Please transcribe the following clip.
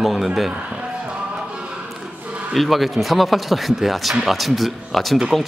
먹는데 1박에 좀 38,000원인데 아침도.